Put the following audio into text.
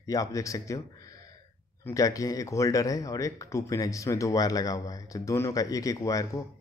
ये आप देख सकते हो हम क्या किए हैं, एक होल्डर है और एक 2 पिन है जिसमें दो वायर लगा हुआ है। तो दोनों का एक एक वायर को।